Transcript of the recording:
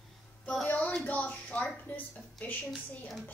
But we only got sharpness, efficiency, and